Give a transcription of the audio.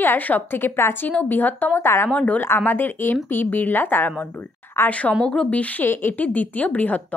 সবথেকে প্রাচীন ও বৃহত্তম তারামণ্ডল আমাদের এমপি বিড়লা তারামণ্ডল, আর সমগ্র বিশ্বে এটি দ্বিতীয় বৃহত্তম।